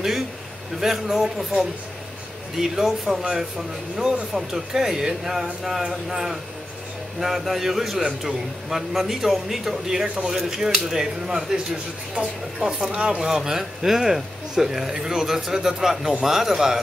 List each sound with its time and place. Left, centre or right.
0.7 s a man's voice: centre